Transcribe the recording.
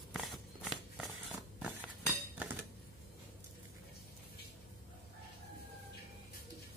(no speech)